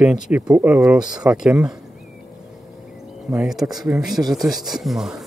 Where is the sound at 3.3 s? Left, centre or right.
Centre.